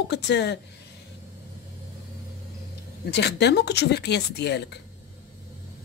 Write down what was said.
انت خدامه وكتشوفي القياس ديالك.